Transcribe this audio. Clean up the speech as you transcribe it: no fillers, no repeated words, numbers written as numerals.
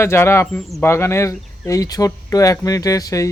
যারা বাগানের এই ছোট্ট 1 মিনিটের সেই